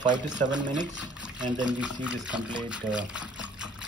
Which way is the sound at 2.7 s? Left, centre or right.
Centre.